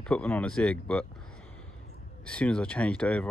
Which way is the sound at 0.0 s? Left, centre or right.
Centre.